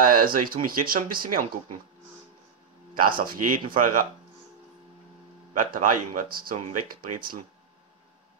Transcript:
Also ich tue mich jetzt schon ein bisschen mehr umgucken. Das auf jeden Fall. Warte, da war irgendwas zum Wegbrezeln.